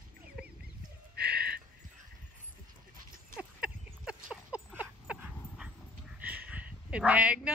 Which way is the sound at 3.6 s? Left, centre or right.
Centre.